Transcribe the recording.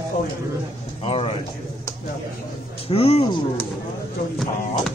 All right. 2 top.